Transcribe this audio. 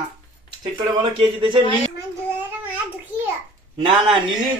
ঠিক করে বলো কে জিতেছে? না না, নিনি।